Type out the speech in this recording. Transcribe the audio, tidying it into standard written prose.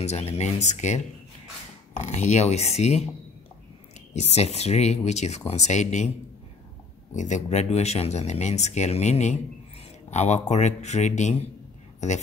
On the main scale, here we see it's a 3, which is coinciding with the graduations on the main scale, meaning our correct reading, the